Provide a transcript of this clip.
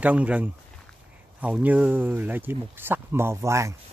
Trong rừng hầu như là chỉ một sắc màu vàng.